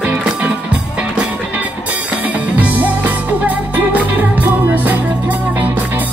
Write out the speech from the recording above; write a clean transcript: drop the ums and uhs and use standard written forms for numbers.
He descobert un racó més recargat.